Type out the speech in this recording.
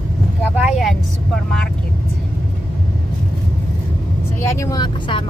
Kabayan Supermarket. So yan yung mga kasama.